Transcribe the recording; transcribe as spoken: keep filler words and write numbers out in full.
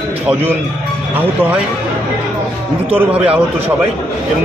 ছজন আহত হয়, গুরুতরভাবে আহত সবাই এবং।